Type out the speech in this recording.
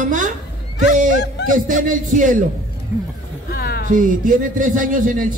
Mamá que está en el cielo. Sí, tiene 3 años en el